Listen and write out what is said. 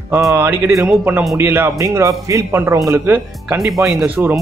அடிக்கடி ரிமூவ் பண்ண முடியல அப்படிங்கிற ஃபீல் பண்ணுறவங்களுக்கு கண்டிப்பாக இந்த ஷூ ரொம்ப